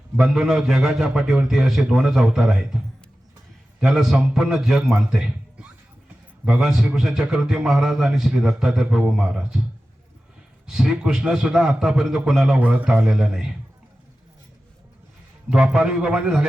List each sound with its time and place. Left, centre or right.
0.2 s a man's voice: centre
3.8 s a man's voice: centre
10.7 s a man's voice: centre
12.5 s a man's voice: centre
12.9 s a man's voice: centre
15.4 s a man's voice: centre